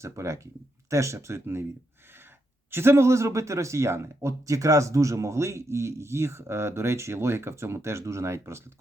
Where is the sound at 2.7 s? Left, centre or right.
Right.